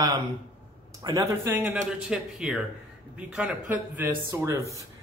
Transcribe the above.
Another thing, another tip here, you kind of put this sort of